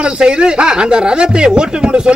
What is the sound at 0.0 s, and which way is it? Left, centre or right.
Speech, right.